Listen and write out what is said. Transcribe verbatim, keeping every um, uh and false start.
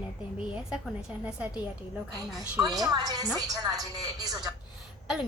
နဲ့သင်ပေးရဆယ့်ကိုးချက်နှစ်ဆယ့်တစ်ရက်ဒီလောက်ခိုင်းတာရှိရ ကိုယ်ကျန်းမာခြင်း နော် စိတ်ချမ်းသာခြင်းနဲ့ပြည့်စုံကြ အဲ့လို။